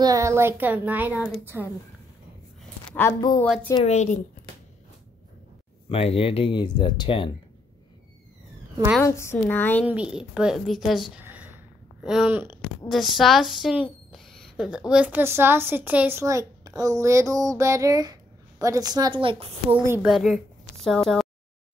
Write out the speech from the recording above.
Like a 9 out of 10. Abu, what's your rating? My rating is the 10. Mine was 9, but because the sauce and with the sauce it tastes like a little better, but it's not like fully better. So.